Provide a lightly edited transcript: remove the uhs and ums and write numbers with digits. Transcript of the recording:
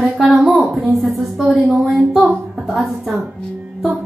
これからもプリンセスストーリーの応援と、あとあずちゃんと。